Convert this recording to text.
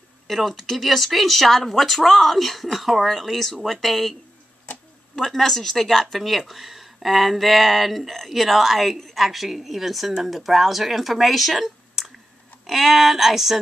It'll give you a screenshot of what's wrong, or at least what message they got from you. And then, I actually even send them the browser information, and I send